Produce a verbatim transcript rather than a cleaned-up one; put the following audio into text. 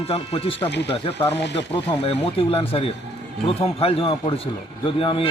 পঁচিশটা বুথ আছে, তার মধ্যে প্রথম এই মতিউল আনসারির প্রথম ফাইল জমা পড়েছিল। যদি আমি।